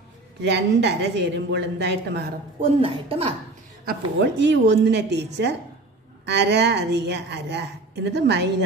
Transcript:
രണ്ടര ചേരുമ്പോൾ എന്തായിട്ട് മാറും? ഒന്നായിട്ട് മാറും. അപ്പോൾ ഈ ഒന്നിനെ ടീച്ചർ അര അധിക അര എന്നിട്ട് മൈനസ്.